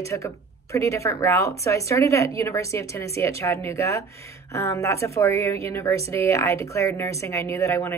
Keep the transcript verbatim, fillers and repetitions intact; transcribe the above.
Took a pretty different route. So I started at University of Tennessee at Chattanooga. Um, that's a four-year university. I declared nursing. I knew that I wanted